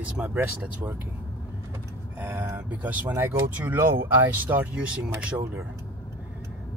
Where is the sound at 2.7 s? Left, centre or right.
Right.